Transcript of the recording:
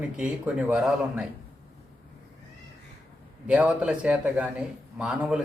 కొన్ని వరాలు ఉన్నాయి. దేవతల చేత కానీ మానవుల.